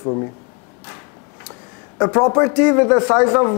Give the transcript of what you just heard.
For me. A property with a size of